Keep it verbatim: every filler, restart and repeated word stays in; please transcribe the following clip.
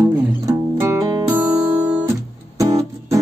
(no speech)